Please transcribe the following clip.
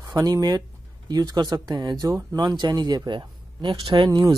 फनीमेट use कर सकते हैं जो non Chinese app है। नेक्स्ट है न्यूज़।